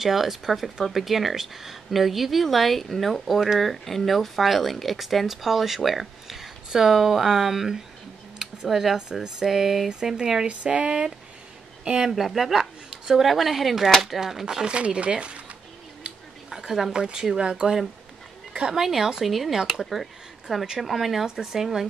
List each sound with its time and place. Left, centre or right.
0.0 s speech: centre
8.4 s a sound: centre
9.2 s speech: centre
10.4 s speech: right
12.1 s speech: centre
14.4 s speech: centre
16.4 s speech: centre
18.8 s speech: centre